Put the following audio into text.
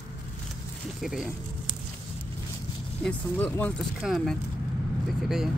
Look at that. And some little ones that's coming. Look at that.